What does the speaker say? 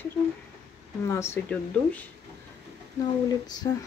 У нас идет дождь на улице.